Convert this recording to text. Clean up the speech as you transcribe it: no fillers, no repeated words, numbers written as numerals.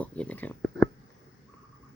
อยู่นะครับ